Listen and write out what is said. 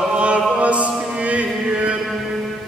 Alba spira.